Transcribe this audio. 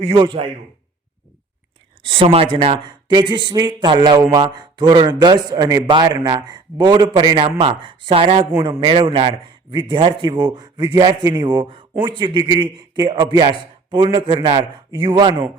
યોજાયું. સમાજના તેજસ્વી તાલ્લાઓમાં ધોરણ 10 અને 12ના બોર્ડ પરિણામમાં સારા ગુણ મેળવનાર વિદ્યાર્થીઓ, વિદ્યાર્થિનીઓ, ઉચ્ચ ડિગ્રી કે અભ્યાસ પૂર્ણ કરનાર યુવાનો.